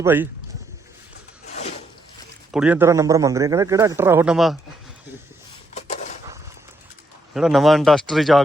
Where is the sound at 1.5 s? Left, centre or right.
Centre.